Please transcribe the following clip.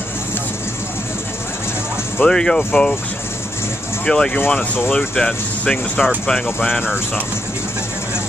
Well, there you go, folks. Feel like you want to salute that, sing the Star Spangled Banner or something.